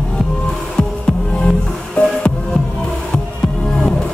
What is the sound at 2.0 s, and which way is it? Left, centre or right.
Music, left.